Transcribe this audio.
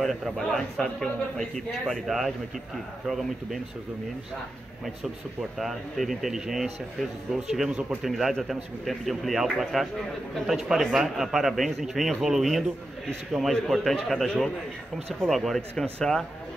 Trabalhar, a gente sabe que é uma equipe de qualidade, uma equipe que joga muito bem nos seus domínios, mas a gente soube suportar, teve inteligência, fez os gols, tivemos oportunidades até no segundo tempo de ampliar o placar. Então tá de parabéns, a gente vem evoluindo, isso que é o mais importante em cada jogo. Como você falou agora, descansar.